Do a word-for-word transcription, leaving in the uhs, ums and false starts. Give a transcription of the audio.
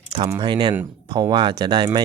ทำให้แน่น เพราะว่าจะได้ไม่